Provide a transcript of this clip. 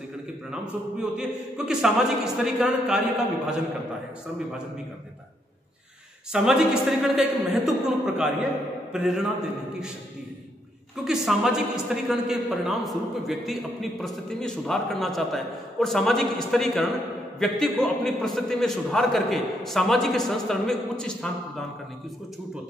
स्तरीकरण के परिणाम स्वरूप भी होती है, क्योंकि सामाजिक स्तरीकरण कार्य का विभाजन करता है, श्रम विभाजन भी कर देता है। सामाजिक स्तरीकरण का एक महत्वपूर्ण प्रकार यह प्रेरणा देने की शक्ति है, क्योंकि सामाजिक स्तरीकरण के परिणाम स्वरूप व्यक्ति अपनी परिस्थिति में सुधार करना चाहता है और सामाजिक स्तरीकरण व्यक्ति को अपनी परिस्थिति में सुधार करके सामाजिक संस्तरण में उच्च स्थान प्रदान करने की उसको छूट होती है।